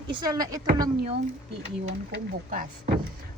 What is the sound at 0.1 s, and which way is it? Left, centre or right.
Speech, centre.